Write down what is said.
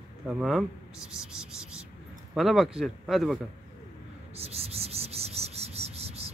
Tamam. Pıs, pıs, pıs, pıs, pıs. Bana bak güzel. Hadi bakalım. Pıs, pıs, pıs, pıs, pıs, pıs, pıs, pıs.